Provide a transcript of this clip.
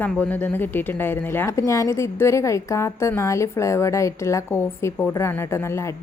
സംഭവമൊന്നും ഇതൊന്നും കിട്ടിയിട്ടുണ്ടായിരുന്നില്ല. അപ്പം ഞാനിത് ഇതുവരെ കഴിക്കാത്ത 4 ഫ്ലേവേർഡ് ആയിട്ടുള്ള കോഫി പൗഡറാണ് കേട്ടോ. നല്ല